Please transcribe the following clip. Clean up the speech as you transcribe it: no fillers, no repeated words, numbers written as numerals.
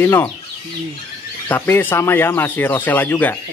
Tapi sama ya, masih Rosella juga.